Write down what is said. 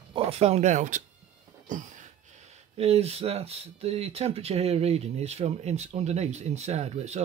What I found out is that the temperature here reading is from underneath, inside, where it's